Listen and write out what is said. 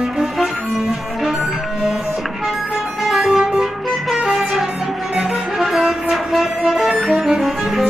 (no speech)